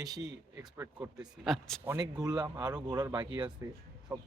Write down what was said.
বেশি এক্সপেক্ট করতেছি। অনেক ঘুরলাম, আরো ঘোরার বাকি আছে। সব।